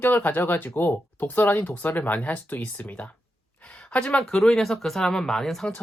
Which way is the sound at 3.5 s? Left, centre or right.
Centre.